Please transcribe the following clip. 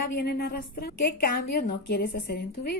Vienen arrastrando. ¿Qué cambios no quieres hacer en tu vida?